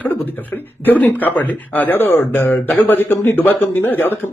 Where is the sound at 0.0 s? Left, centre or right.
Left.